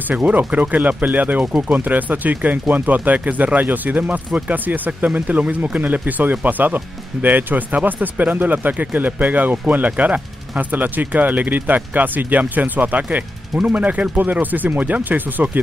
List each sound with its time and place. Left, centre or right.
0.1 s speech: right